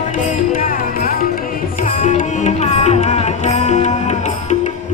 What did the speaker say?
लिंगा माऊली स्वामी माळाचा.